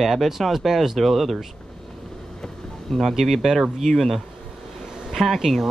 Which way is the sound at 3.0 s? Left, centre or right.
Centre.